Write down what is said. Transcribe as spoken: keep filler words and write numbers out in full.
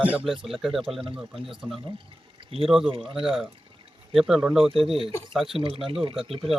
RWS Lakkireddipalli నందు పనిచేస్తున్నాను. ఈరోజు అనగా ఏప్రిల్ రెండవ తేదీ సాక్షి న్యూస్ నందు ఒక క్లిప్.